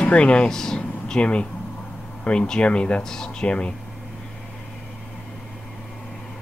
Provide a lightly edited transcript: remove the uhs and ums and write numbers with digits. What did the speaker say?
Pretty nice, Jimmy. I mean, Jimmy, that's Jimmy.